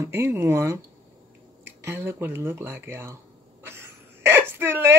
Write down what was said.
I'm eating one, and look what it looked like, y'all. It's delicious.